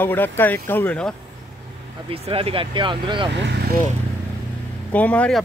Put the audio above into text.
ගොඩක් අය එක්කහුව වෙනවා. අපි ඉස්සරහදී කට්ටියව අඳුරගමු. ඔව්. කොහොම හරි.